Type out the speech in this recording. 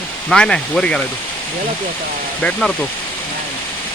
नाही नाही, वर गेलाय तो. गेला तू आता. भेटणार तो. नाही.